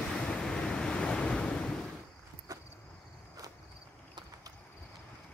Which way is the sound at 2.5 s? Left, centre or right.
Right.